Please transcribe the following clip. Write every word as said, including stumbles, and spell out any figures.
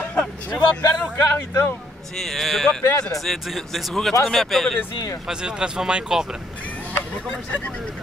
Jogou a pedra no carro, então. Sim, é. Jogou a pedra. Desruga toda a minha pele. Bebezinho. Fazer transformar em cobra.